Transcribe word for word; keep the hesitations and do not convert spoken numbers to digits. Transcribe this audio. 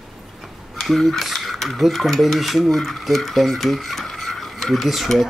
I think it's good combination with the pancake with this red.